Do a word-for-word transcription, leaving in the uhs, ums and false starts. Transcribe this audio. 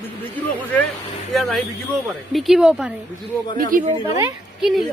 বিকিব খোজে, ইয়াত আহি বিকিবও পাৰে। বিকিবও পাৰে। বিকিবও পাৰে। বিকিবও পাৰে, কিনি।